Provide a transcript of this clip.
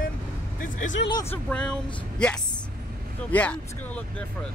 Is there lots of browns? Yes. So poop's going to look different.